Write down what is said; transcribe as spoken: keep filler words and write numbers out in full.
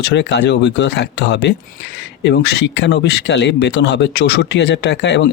বছরের কাজের অভিজ্ঞতা থাকতে হবে এবং শিক্ষানবিশকালে বেতন হবে চৌষট্টি হাজার টাকা এবং।